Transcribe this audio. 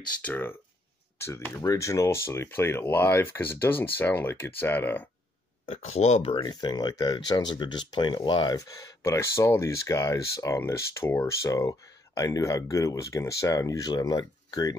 To the original, so they played it live, because it doesn't sound like it's at a club or anything like that. It sounds like they're just playing it live. But I saw these guys on this tour, so I knew how good it was going to sound. Usually I'm not great.